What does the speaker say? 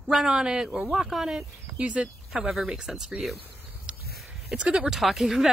Run on it or walk on it. Use it however makes sense for you. It's good that we're talking about